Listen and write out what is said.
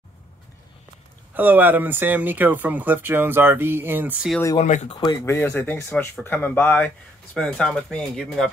Hello, Adam and Sam. Nico from Cliff Jones RV in Sealy. I want to make a quick video. Say thanks so much for coming by, spending time with me, and giving me the